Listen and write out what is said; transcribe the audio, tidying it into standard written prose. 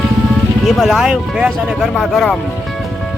એ પણ live, fresh અને ગરમા ગરમ.